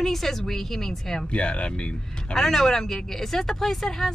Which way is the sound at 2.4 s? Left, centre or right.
Centre.